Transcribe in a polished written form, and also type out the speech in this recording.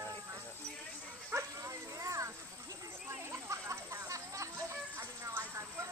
Yeah. I didn't realize I was.